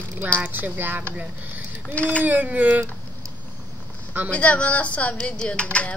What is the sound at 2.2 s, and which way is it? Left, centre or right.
Speech, right.